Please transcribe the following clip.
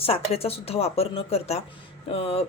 साखरेचा सुद्धा वापर न करता.